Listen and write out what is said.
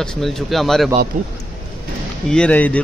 मिल चुके हैं हमारे बापू, ये रहे। देखो।